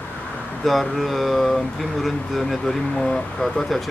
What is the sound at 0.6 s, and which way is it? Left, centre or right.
Speech, centre.